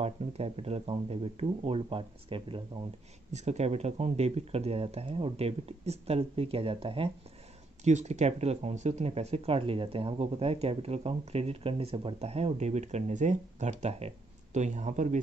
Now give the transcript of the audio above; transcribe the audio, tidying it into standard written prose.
Partner capital account debit to old partners capital account. इसका capital account debit कर दिया जाता है और डेबिट इस तरह पे किया जाता है कि उसके कैपिटल अकाउंट से उतने पैसे काट लिए जाते हैं। आपको पता है capital account credit करने से बढ़ता है और डेबिट करने से घटता है। तो यहाँ पर।